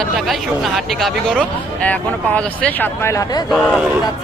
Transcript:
টাকায় শুকনো হাড্ডি গাভী গরু এখনো পাওয়া যাচ্ছে 7 মাইল হাটে।